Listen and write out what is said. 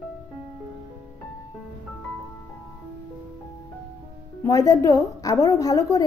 ময়দার ডো আবারও ভালো করে।